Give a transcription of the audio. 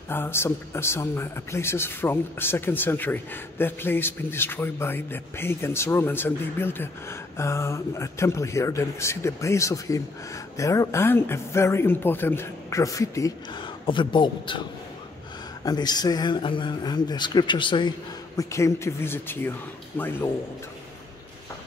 Some places from 2nd century. That place been destroyed by the pagans, Romans, and they built a temple here. Then you see the base of him there, and a very important graffiti of a boat. And they say, and the scriptures say, we came to visit you, my Lord.